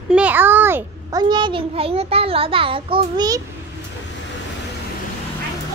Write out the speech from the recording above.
Mẹ ơi, con nghe tiếng thấy người ta nói bảo là Covid.